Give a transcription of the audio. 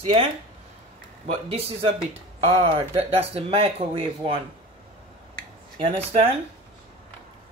Yeah? But this is a bit hard. That's the microwave one. You understand?